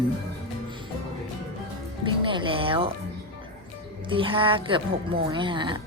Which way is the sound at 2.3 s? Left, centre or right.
Centre.